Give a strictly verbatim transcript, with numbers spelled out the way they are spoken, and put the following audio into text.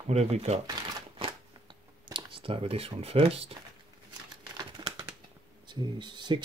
What have we got? Start with this one first. Six.